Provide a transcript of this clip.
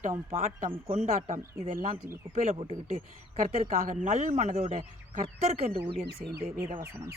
Bottom, கொண்டாட்டம் இதெல்லாம் தூக்கி குப்பையில் போட்டுக்கிட்டு கர்த்தருக்காக நல் மனதோட கர்த்தருக்கென்று ஊழியம் செய்து வேதவசனம்.